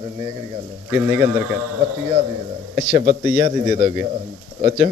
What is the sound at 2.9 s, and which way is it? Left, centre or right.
A man's voice, centre.